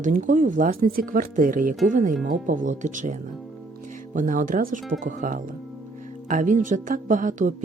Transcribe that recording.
Донькою власниці квартири, яку винаймав Павло Тичина. Вона одразу ж покохала. А він вже так багато.